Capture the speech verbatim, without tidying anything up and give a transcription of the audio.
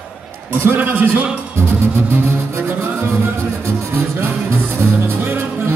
Que suena macizón. Recordando grandes, los grandes que se nos fueron.